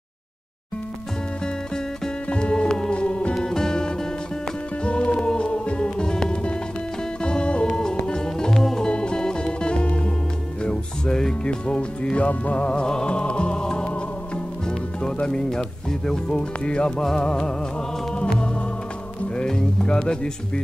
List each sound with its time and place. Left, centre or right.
2.2 s music: left
3.3 s music: centre
11.4 s music: left
17.0 s speech: centre
18.1 s music: centre
19.3 s speech: centre